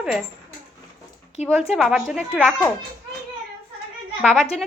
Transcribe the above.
হবে? কি বলছে? বাবার জন্য একটু রাখো, বাবার জন্য।